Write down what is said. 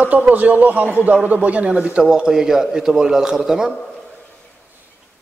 Xattob roziyallohu anhu davrida bo'lgan yana bitta voqeaga e'tiboringizni qarataman.